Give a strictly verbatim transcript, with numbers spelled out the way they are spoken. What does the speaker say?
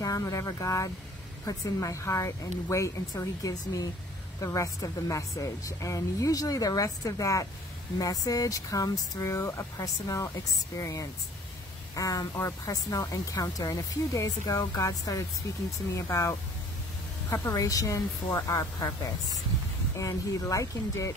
Down whatever God puts in my heart and wait until he gives me the rest of the message. And usually the rest of that message comes through a personal experience, um, or a personal encounter. And a few days ago, God started speaking to me about preparation for our purpose. And he likened it